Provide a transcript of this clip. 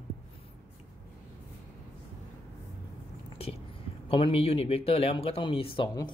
โอเคพอมันมี unit vector แล้วมันก็ต้องมี 2